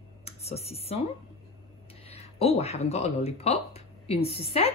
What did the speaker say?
Saucisson. Oh, I haven't got a lollipop. Une sucette.